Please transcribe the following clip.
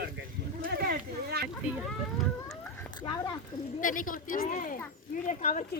ఎవరు? Video cover.